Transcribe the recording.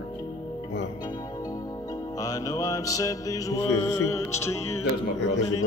Wow. I know I've said these words to you. That was my brother.